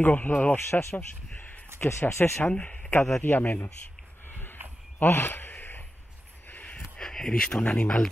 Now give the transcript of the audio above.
Los sesos que se asesan cada día menos. Oh, he visto un animal.